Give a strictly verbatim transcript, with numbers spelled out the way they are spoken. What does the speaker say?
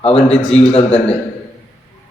അവന്റെ ജീവിതം തന്നെ.